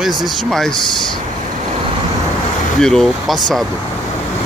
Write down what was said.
Existe mais. Virou passado.